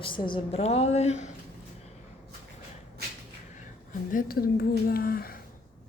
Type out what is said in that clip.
Все забрали. А де тут була?